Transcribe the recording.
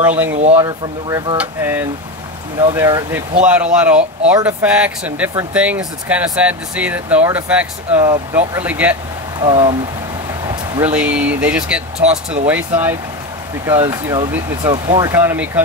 Whirling water from the river, and you know, they pull out a lot of artifacts and different things. It's kind of sad to see that the artifacts don't really get, they just get tossed to the wayside because, you know, it's a poor economy.